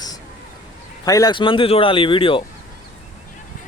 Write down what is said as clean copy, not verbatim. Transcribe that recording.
5 lakhs మంది చూడాలి ఈ వీడియో.